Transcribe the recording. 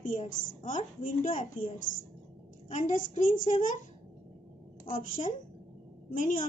Appears or window appears. Under screensaver option, many